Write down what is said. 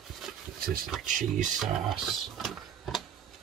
This is their cheese sauce.